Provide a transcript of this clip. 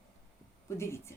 Подивіться.